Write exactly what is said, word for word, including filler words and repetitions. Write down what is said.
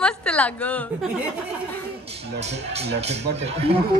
मस्त लागो। लटक।